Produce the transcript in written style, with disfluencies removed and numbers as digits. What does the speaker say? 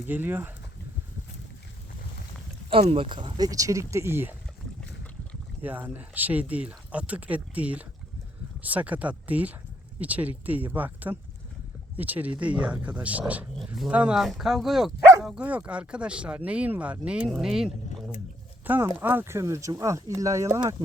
Geliyor. Alın bakalım. Ve içerik de iyi. Yani şey değil. Atık et değil. Sakatat değil. İçerik de iyi. Baktım. İçeriği de iyi arkadaşlar. Tamam. Kavga yok. Kavga yok arkadaşlar. Neyin var? Neyin? Neyin? Tamam, al kömürcüm al. İlla yalamak mı?